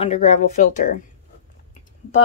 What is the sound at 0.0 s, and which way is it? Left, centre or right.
Speech, centre.